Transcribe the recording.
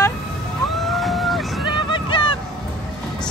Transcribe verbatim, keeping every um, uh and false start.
Oo, şuraya bakın.